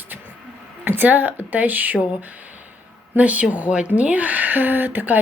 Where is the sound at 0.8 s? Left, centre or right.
Right.